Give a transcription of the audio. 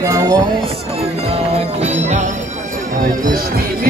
Gałązki nagina, pomóż mi.